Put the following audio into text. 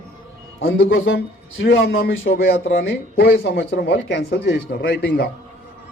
అందుకోసం శ్రీరామనవమి శోభయాత్రని పోయే సంవత్సరం వాళ్ళు క్యాన్సిల్ చేసినారు రైటింగ్గా.